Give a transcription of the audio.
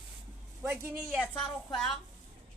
Wagini d taruka.